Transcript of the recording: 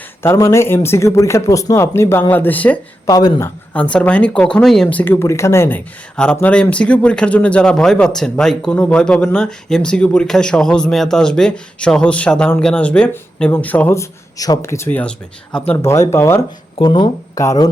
তার মানে এমসিকিউ পরীক্ষার প্রশ্ন আপনি বাংলাদেশে পাবেন না। আনসার বাহিনী কখনোই এমসিকিউ পরীক্ষা নেয় নাই। আর আপনারা এমসিকিউ পরীক্ষার জন্য যারা ভয় পাচ্ছেন, ভাই কোনো ভয় পাবেন না। এমসিকিউ পরীক্ষায় সহজ ম্যাথ আসবে, সহজ সাধারণ জ্ঞান আসবে এবং সহজ সব কিছুই আসবে। আপনার ভয় পাওয়ার কোনো কারণ।